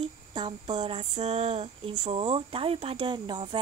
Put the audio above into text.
Tanpa Rasa. Info daripada Novel.